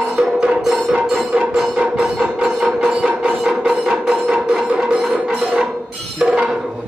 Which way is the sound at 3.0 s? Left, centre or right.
Centre.